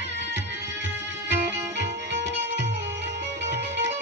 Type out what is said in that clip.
(no speech)